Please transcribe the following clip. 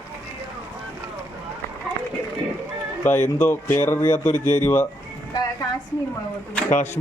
എന്തോ പേരറിയാത്തൊരു ചേരുവ. കാശ്മീർ മുളക്.